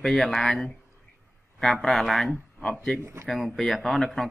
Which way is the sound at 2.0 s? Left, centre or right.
Centre.